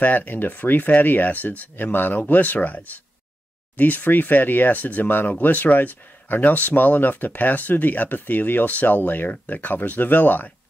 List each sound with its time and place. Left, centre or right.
0.0 s speech: left